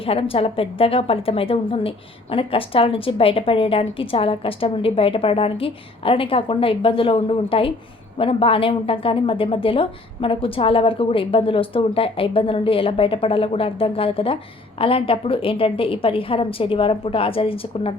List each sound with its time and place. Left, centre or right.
0.0 s a woman's voice: left